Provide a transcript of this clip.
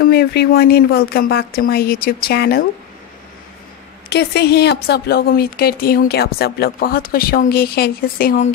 Everyone and welcome back to my YouTube channel. कैसे हैं आप सब लोग? उम्मीद करती हूँ कि आप सब लोग बहुत खुश होंगे, खैरियत से होंगे।